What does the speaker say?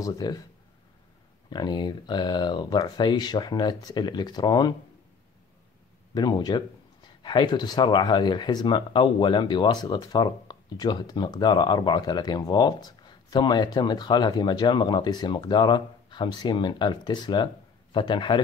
Positive، يعني ضعفي شحنة الإلكترون بالموجب، حيث تسرع هذه الحزمة أولا بواسطة فرق جهد مقداره 34 فولت، ثم يتم إدخالها في مجال مغناطيسي مقداره 50 من 1000 تسلا، فتنحرف.